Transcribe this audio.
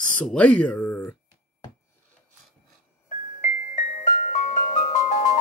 Slayer.